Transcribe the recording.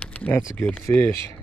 That's a good fish.